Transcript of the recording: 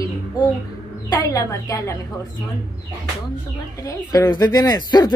Un la marca la mejor sol. Pero usted tiene suerte.